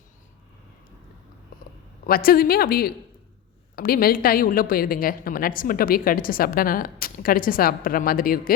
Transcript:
வச்சதுமே அப்படியே அப்படியே மெல்ட் ஆகி உள்ளே போயிடுதுங்க. நம்ம நட்ஸ் மட்டும் அப்படியே கடித்து சாப்பிட்டா கடித்து சாப்பிட்ற மாதிரி இருக்குது.